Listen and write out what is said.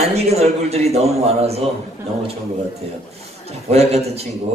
안 익은 얼굴들이 너무 많아서 너무 좋은 것 같아요. 자, 보약 같은 친구.